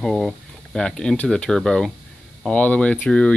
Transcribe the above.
Hole back into the turbo, all the way through.